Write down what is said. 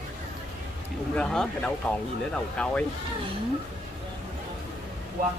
Bung ra hết thì đâu còn gì nữa đâu coi.